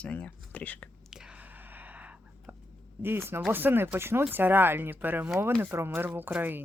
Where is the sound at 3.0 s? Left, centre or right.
Right.